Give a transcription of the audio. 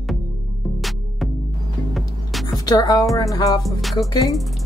After an hour and a half of cooking,